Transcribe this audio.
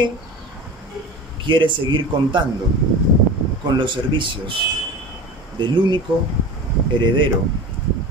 Quiere seguir contando con los servicios del único heredero.